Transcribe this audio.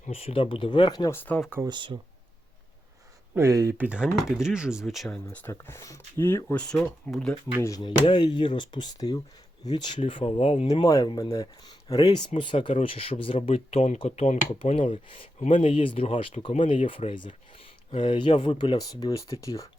Ось сюди буде верхня вставка, ось. Ну, я її підганю, підріжу, звичайно, ось так. І ось буде нижня. Я її розпустив, відшліфував. Немає в мене рейсмуса, коротше, щоб зробити тонко-тонко, поняли? У мене є друга штука, у мене є фрезер. Я випиляв собі ось таких.